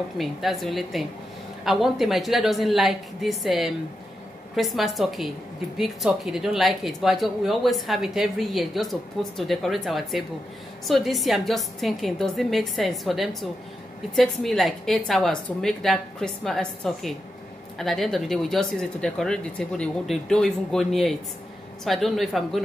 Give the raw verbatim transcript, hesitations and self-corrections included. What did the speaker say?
Me. That's the only thing. And one thing, my children doesn't like this um, Christmas turkey, the big turkey. They don't like it. But I just, we always have it every year just to put to decorate our table. So this year I'm just thinking, does it make sense for them to? It takes me like eight hours to make that Christmas turkey. And at the end of the day, we just use it to decorate the table. They won't, they don't even go near it. So I don't know if I'm going to.